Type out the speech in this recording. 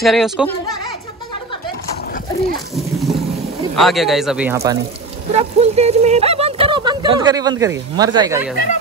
करिए उसको। आ गया गाइस अभी यहाँ पानी पूरा फुल तेज में है। बंद करो, बंद करो, बंद करिए, बंद करिए, मर जाएगा ये।